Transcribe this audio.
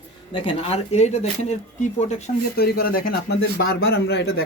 দেখেন, আর এইটা দেখেন, এর কি প্রোটেকশন দিয়ে তৈরি করা। দেখেন, আপনাদের বারবার আমরা এটা।